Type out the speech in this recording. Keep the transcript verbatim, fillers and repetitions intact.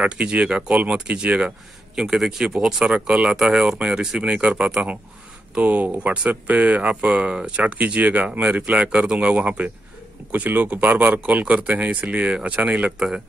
कीजिएगा, कॉल मत कीजिएगा, क्योंकि देखिए बहुत सारा कॉल आता है और मैं रिसीव नहीं कर पाता हूँ। तो व्हाट्सएप पे आप चैट कीजिएगा, मैं रिप्लाई कर दूंगा वहाँ पे। कुछ लोग बार बार कॉल करते हैं, इसलिए अच्छा नहीं लगता है।